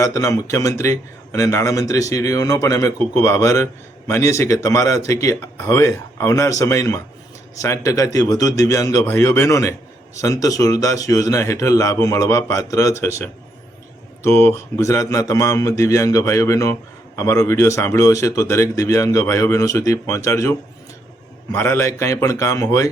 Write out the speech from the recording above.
ગુજરાતના મુખ્યમંત્રી અને નાણામંત્રીશ્રીઓનો પણ અમે ખૂબ ખૂબ આભાર માનીએ છીએ કે તમારા થકી હવે આવનાર સમયમાં 60%થી વધુ દિવ્યાંગ ભાઈઓ બહેનોને સંત સુરદાસ યોજના હેઠળ લાભ મળવા પાત્ર થશે. તો ગુજરાતના તમામ દિવ્યાંગ ભાઈઓ બહેનો અમારો વિડીયો સાંભળ્યો હશે તો દરેક દિવ્યાંગ ભાઈઓ બહેનો સુધી પહોંચાડજો. મારા લાયક કાંઈ પણ કામ હોય.